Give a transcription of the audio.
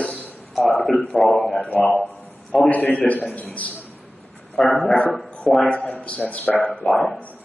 A big problem that, well, all these database engines are never quite 100% spec compliant.